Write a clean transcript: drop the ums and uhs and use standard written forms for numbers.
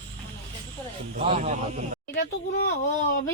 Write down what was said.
এটা তো কোনো।